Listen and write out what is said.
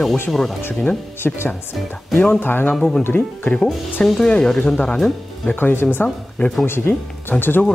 50으로 낮추기는 쉽지 않습니다. 이런 다양한 부분들이, 그리고 생두의 열을 전달하는 메커니즘상 열풍식이 전체적으로